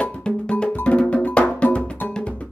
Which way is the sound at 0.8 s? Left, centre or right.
Left.